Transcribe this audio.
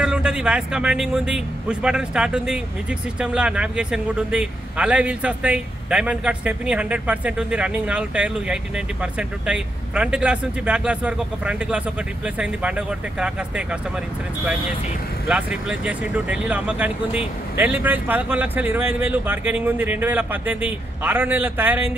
ఉంటుంది, voice commanding ఉంది, push button start ఉంది, మ్యూజిక్ సిస్టమ్ లా నావిగేషన్ కూడా ఉంది. అలాయ్ వీల్స్ వస్తాయి, diamond cut stepney 100% ఉంది. రన్నింగ్ నాలుగు టైర్లు 80-90% ఉంటాయి. ఫ్రంట్ గ్లాస్ నుంచి బ్యాక్ గ్లాస్ వరకు ఒక ఫ్రంట్ గ్లాస్ ఒకటి రీప్లేస్ అయింది. బండ కొడితే క్రాక్ వస్తే customer insurance claim చేసి గ్లాస్ రీప్లేస్ చేసిండు. ఢిల్లీలో అమ్మకానికి ఉంది. ఢిల్లీ ప్రైస్ 11,25,000, బార్గెనింగ్ ఉంది. 2018 ఆరో నెల తయారైంది.